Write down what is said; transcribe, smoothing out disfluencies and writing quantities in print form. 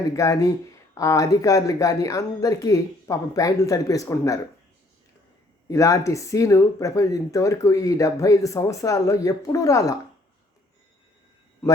కానీ ఆ అధికారులు కానీ అందరికీ పాపం ప్యాంట్లు తడిపేసుకుంటున్నారు. ఇలాంటి సీను ప్రపంచం ఇంతవరకు ఈ 75 సంవత్సరాల్లో ఎప్పుడూ రాలా.